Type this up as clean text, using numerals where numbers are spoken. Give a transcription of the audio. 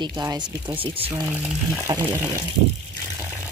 Guys, because it's raining. Aray, aray, aray.